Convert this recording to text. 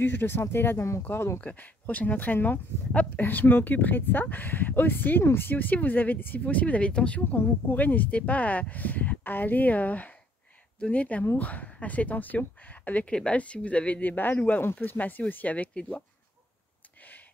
Je le sentais là dans mon corps, donc prochain entraînement, hop, je m'occuperai de ça aussi. Donc si vous aussi vous avez des tensions quand vous courez, n'hésitez pas à aller donner de l'amour à ces tensions avec les balles, si vous avez des balles, ou on peut se masser aussi avec les doigts.